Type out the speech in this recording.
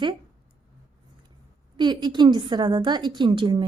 Bir ikinci sırada da ikinci ilmeği.